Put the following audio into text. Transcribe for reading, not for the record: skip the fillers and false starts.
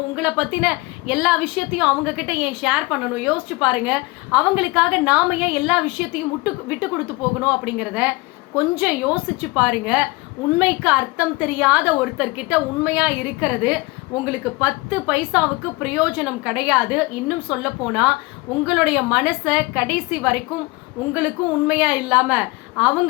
உங்களை பத்தின எல்லா விஷயத்தையும் அவங்க கிட்ட ஏன் ஷேர் பண்ணணும்? யோசிச்சு பாருங்க. அவங்களுக்காக நாம ஏன் எல்லா விஷயத்தையும் விட்டு கொடுத்து போகணும் அப்படிங்கிறத கொஞ்சம் யோசிச்சு பாருங்க. உண்மைக்கு அர்த்தம் தெரியாத ஒருத்தர்கிட்ட உண்மையா இருக்கிறது உங்களுக்கு 10 பைசாவுக்கு பிரயோஜனம் கிடையாது. இன்னும் சொல்ல போனா உங்களுடைய மனசை கடைசி வரைக்கும் உங்களுக்கும் உண்மையா இல்லாம அவங்க.